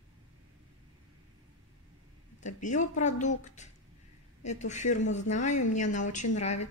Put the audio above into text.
Это биопродукт. Эту фирму знаю, мне она очень нравится.